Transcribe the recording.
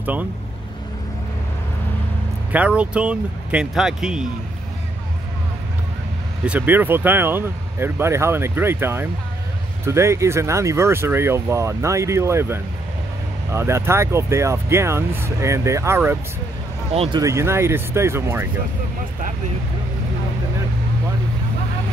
Carrollton, Kentucky. It's a beautiful town. Everybody having a great time. Today is an anniversary of 9/11, the attack of the Afghans and the Arabs onto the United States of America.